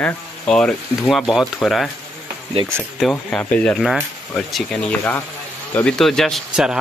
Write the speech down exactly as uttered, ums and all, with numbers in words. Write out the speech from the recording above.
और धुआं बहुत हो रहा है, देख सकते हो। यहाँ पे झरना है और चिकन ये रहा। तो अभी तो जस्ट चढ़ा।